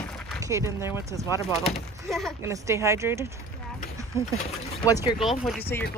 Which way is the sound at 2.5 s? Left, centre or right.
Centre.